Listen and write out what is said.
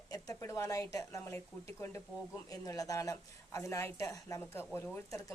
എത്തപ്പെടുവാനായിട്ട് നമ്മളെ കൂട്ടിക്കൊണ്ടു പോകും എന്നുള്ളതാണ്. അതിനായിട്ട് നമുക്ക് ഓരോരുത്തർക്കും.